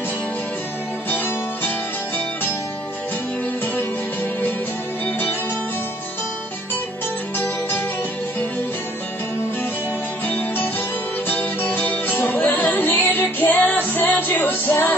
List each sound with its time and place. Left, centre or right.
1.1 s music: left
7.3 s music: left
10.2 s music: left